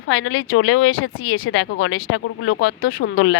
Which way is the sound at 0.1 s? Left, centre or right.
Left.